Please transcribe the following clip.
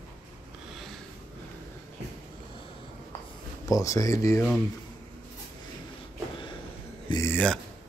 Poseidon. Ja.